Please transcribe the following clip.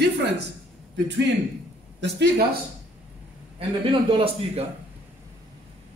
Difference between the speakers and the million dollar speaker.